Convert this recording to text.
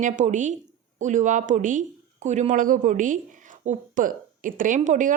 മഞ്ഞൾപ്പൊടി, ഉലുവാപ്പൊടി, കുരുമുളക് പൊടി, ഉപ്പ്, ഇത്രയും പൊടികൾ.